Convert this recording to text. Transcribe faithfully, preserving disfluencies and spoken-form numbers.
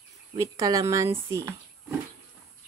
With calamansi.